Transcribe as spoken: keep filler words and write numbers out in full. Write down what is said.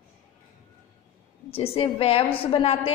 जैसे वेव्स बनाते।